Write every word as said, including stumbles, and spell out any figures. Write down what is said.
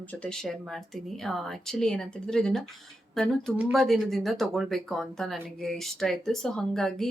ಜೊತೆ ಶೇರ್ ಮಾಡ್ತೀನಿ. ಆ್ಯಕ್ಚುಲಿ ಏನಂತಂದರೆ, ಇದನ್ನು ನಾನು ತುಂಬ ದಿನದಿಂದ ತೊಗೊಳ್ಬೇಕು ಅಂತ ನನಗೆ ಇಷ್ಟ ಇತ್ತು. ಸೊ ಹಾಗಾಗಿ.